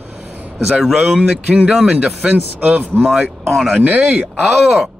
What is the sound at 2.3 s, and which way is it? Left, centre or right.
Speech, right.